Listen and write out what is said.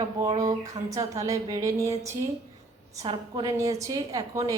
বড় খাঞ্চা থালে বেড়ে নিয়েছি, সার্ভ করে নিয়েছি। এখন।